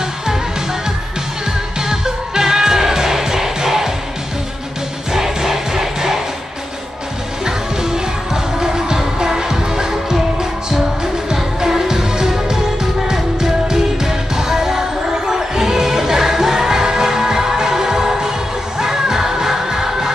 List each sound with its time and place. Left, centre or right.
1.8 s music: centre
5.1 s music: centre
7.4 s music: right
11.3 s music: centre